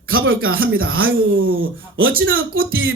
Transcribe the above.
가볼까 합니다. 아유, 어찌나 꽃띠.